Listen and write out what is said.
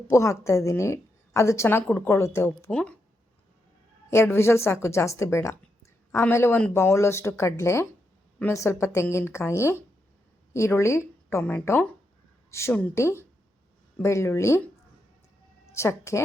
ಉಪ್ಪು ಹಾಕ್ತಾಯಿದ್ದೀನಿ, ಅದು ಚೆನ್ನಾಗಿ ಕುಡ್ಕೊಳ್ಳುತ್ತೆ ಉಪ್ಪು. 2 ವಿಷಲ್ ಸಾಕು, ಜಾಸ್ತಿ ಬೇಡ. ಆಮೇಲೆ ಒಂದು ಬೌಲಷ್ಟು ಕಡಲೆ, ಆಮೇಲೆ ಸ್ವಲ್ಪ ತೆಂಗಿನಕಾಯಿ, ಈರುಳ್ಳಿ, ಟೊಮೆಟೊ, ಶುಂಠಿ, ಬೆಳ್ಳುಳ್ಳಿ, ಚಕ್ಕೆ.